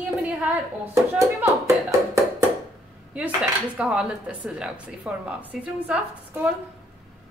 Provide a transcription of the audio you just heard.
Ner med det här och så kör vi matdelen. Just det, vi ska ha lite syra också i form av citronsaft. Skål!